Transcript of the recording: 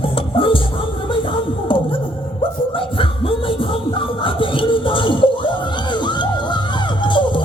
มึงจะทำหรือไม่ทำ กูบอกแล้วไงว่ากูไม่ทำ มึงไม่ทำไอ้เด็กคนนี้ตาย